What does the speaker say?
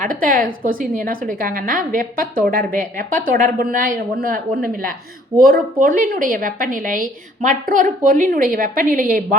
அடுத்த கொஸ்டின் என்ன சொல்லியிருக்காங்கன்னா வெப்ப தொடர்பு. வெப்ப தொடர்புன்னா ஒன்றுமில்லை, ஒரு பொருளினுடைய வெப்பநிலை மற்றொரு பொருளினுடைய வெப்பநிலையை